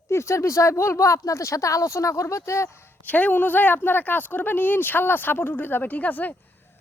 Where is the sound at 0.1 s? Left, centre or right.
Left.